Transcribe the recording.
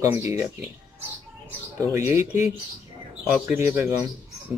कम की जाती हैं। तो यही थी आपके लिए पैगाम।